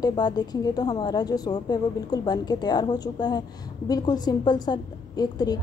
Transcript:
बाद देखेंगे तो हमारा जो सोप है वो बिल्कुल बन के तैयार हो चुका है। बिल्कुल सिंपल सा एक तरीका।